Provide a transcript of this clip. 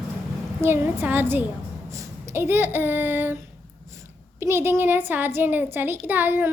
ഇങ്ങനെ ചാർജ് ചെയ്യാം ഇത്. പിന്നെ ഇതെങ്ങനെയാണ് ചാർജ് ചെയ്യേണ്ടതെന്ന് വെച്ചാൽ, ഇതാദ്യം.